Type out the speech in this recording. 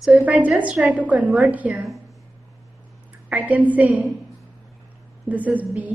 So if I just try to convert here, I can say this is B.